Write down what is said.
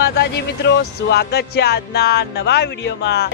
માતાજી મિત્રો, સ્વાગત છે આજના નવા વિડીયોમાં.